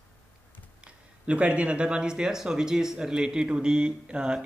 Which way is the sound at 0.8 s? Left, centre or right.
Right.